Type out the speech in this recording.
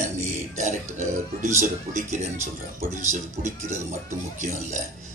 நீ டைரக்ட் ப்ரொடியூசரை பிடிக்கிறேன்னு சொல்கிற, ப்ரொடியூசர் பிடிக்கிறது மட்டும் முக்கியம் இல்லை.